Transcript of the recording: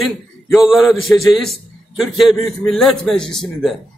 Yollara düşeceğiz. Türkiye Büyük Millet Meclisi'ni de.